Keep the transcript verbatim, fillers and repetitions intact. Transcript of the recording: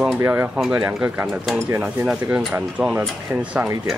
光标要放在两个杆的中间了，现在这根杆装的偏上一点。